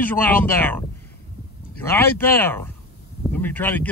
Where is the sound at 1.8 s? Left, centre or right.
Centre.